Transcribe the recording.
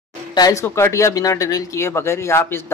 tiles को cut या बिना ड्रिल किए बगैर ही आप इस